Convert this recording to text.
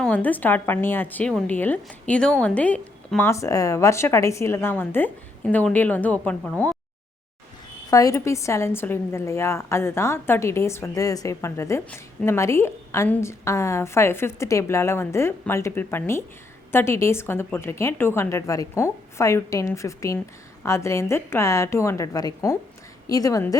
வந்து ஸ்டார்ட் பண்ணியாச்சு உண்டியல். இதுவும் வந்து வருஷ கடைசியில் தான் வந்து இந்த உண்டியல் வந்து ஓப்பன் பண்ணுவோம். 5 ருபீஸ் சேலஞ்ச் சொல்லியிருந்தேன் இல்லையா, அதுதான் 30 டேஸ் வந்து சேவ் பண்ணுறது. இந்த மாதிரி 5 5 ஃபிஃப்த் டேபிளால் வந்து மல்டிபிள் பண்ணி 30 டேஸ்க்கு வந்து போட்டிருக்கேன். 200 வரைக்கும், 5, 10, 15 அதுலேருந்து 200 வரைக்கும். இது வந்து.